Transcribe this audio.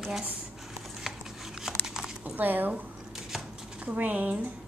Yes. Blue, green.